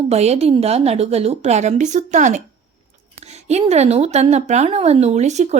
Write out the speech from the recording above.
ಭಯದಿಂದ ನಡುಗಲು ಪ್ರಾರಂಭಿಸುತ್ತಾನೆ. ಇಂದ್ರನು ತನ್ನ ಪ್ರಾಣವನ್ನು ಉಳಿಸಿಕೊಳ್ಳ.